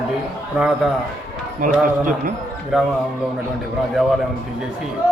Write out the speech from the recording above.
పురాతన గ్రామంలో ఉన్నటువంటి పురాతన దేవాలయం తీసేసి.